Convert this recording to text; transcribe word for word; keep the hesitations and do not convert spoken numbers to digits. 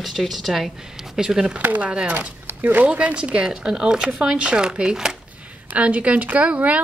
To do today is we're going to pull that out. You're all going to get an ultrafine Sharpie, and you're going to go round.